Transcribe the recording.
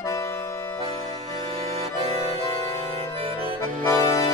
(no speech)